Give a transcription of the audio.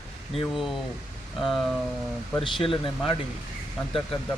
ನೀವು ಪರಿಶೀಲನೆ ಮಾಡಿ ಅಂತಕ್ಕಂಥ.